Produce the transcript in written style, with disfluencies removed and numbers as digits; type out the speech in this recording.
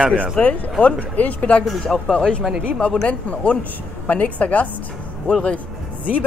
Gespräch und ich bedanke mich auch bei euch, meine lieben Abonnenten, und mein nächster Gast, Ulrich Siegmund.